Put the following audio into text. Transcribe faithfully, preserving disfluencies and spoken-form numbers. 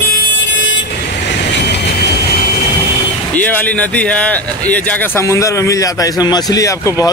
ये वाली नदी है, ये जाकर समुंदर में मिल जाता है। इसमें मछली आपको बहुत।